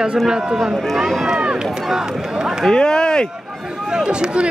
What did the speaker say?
A zrovna to tam. Jej! To, že to.